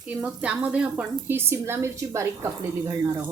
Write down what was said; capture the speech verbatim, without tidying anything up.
की मग त्यामध्ये आपण ही सिमला मिरची बारीक कापलेली घालणार आहोत.